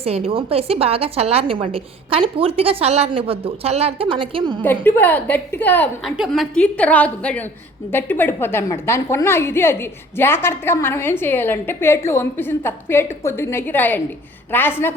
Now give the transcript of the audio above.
వంపేసి బాగా చల్లారనివ్వండి. కానీ పూర్తిగా చల్లారనివ్వద్దు. చల్లారితే మనకి గట్టిగా అంటే మన తీత్త రాదు, గట్టి పడిపోద్ది అనమాట. దానికి ఉన్న ఇది అది జాగ్రత్తగా మనం ఏం చేయాలంటే పేట్లో వంపేసిన తర్వాత పేటుకు కొద్దిగా నెయ్యి రాయండి. రాసిన.